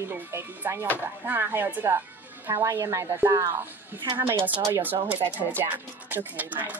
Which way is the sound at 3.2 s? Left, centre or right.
Right.